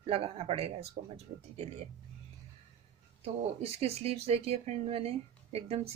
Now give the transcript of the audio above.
लगाना पड़ेगा इसको मजबूती के लिए। तो इसके स्लीव्स देखिए फ्रेंड, मैंने एकदम।